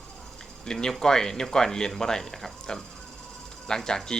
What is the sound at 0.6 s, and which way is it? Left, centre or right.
Speech, centre.